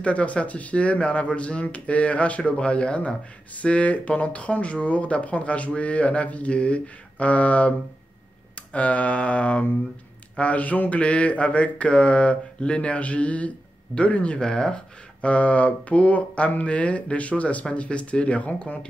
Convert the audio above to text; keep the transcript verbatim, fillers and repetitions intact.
Facilitateur certifié, Merlin Volzink et Rachel O'Brien. C'est pendant trente jours d'apprendre à jouer, à naviguer, euh, euh, à jongler avec euh, l'énergie de l'univers euh, pour amener les choses à se manifester, les rencontres,